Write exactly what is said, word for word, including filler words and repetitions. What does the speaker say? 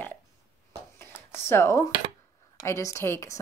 So I just take some